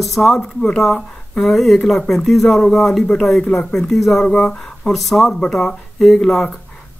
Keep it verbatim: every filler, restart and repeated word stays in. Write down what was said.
साद बटा एक लाख पैंतीस हज़ार होगा, अली बटा एक लाख पैंतीस हज़ार होगा और साद बटा एक लाख।